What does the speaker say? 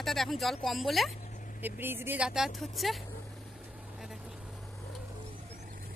এখন জল কম বলে এই ব্রিজ দিয়ে যাতায়াত হচ্ছে। দেখো।